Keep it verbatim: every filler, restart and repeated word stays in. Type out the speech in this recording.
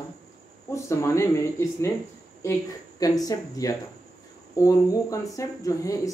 उस ज़माने में इसने एक कंसेप्ट दिया था और वो कंसेप्ट जो है इस।